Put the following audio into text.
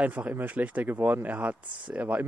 Einfach immer schlechter geworden. Er war immer